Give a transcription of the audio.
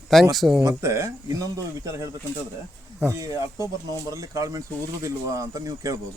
Thanks. ಮತ್ತೆ ಇನ್ನೊಂದು ವಿಚಾರ ಹೇಳ್ಬೇಕಂತಂದ್ರೆ, ಈ ಅಕ್ಟೋಬರ್ ನವೆಂಬರ್ ಅಲ್ಲಿ ಕಾಳುಮೆಣಸು ಉದುರುದಿಲ್ವಾ ಅಂತ ನೀವು ಕೇಳ್ಬೋದು.